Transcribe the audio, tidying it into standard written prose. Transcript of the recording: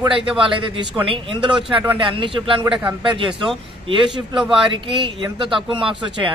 కూడా అయితే వాళ్ళైతే తీసుకొని ఇందులో వచ్చినటువంటి అన్ని షిఫ్ట్లను కూడా కంపేర్ చేస్తూ ఏ షిఫ్ట్ లో వారికి ఎంత తక్కువ మార్క్స్ వచ్చాయి.